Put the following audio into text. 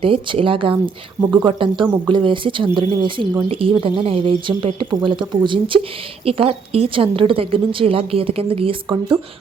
ఇలాగా ముగ్గు గొట్టంతో ముగ్గులు వేసి చంద్రుని వేసి ఇంగోండి ఈ విధంగా నైవేద్యం పెట్టి పువ్వులతో పూజించి ఇక ఈ చంద్రుడి దగ్గర నుంచి ఇలా గీత కింద గీసుకుంటూ.